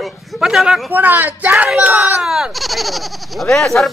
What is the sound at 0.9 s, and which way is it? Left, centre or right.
Speech, right.